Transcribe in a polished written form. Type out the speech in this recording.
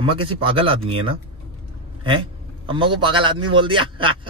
अम्मा कैसी पागल आदमी है ना, हैं? अम्मा को पागल आदमी बोल दिया।